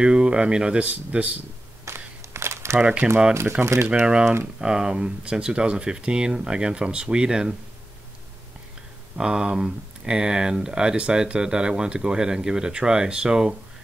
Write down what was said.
You know, this product came out. The company's been around since 2015, again from Sweden. And I decided that I wanted to go ahead and give it a try. So.